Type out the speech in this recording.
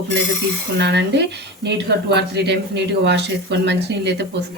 అయితే తీసుకున్నానండి. నీట్గా 2 or 3 times నీట్గా వాష్ చేసుకొని మంచినీళ్ళు అయితే పోసుకొని.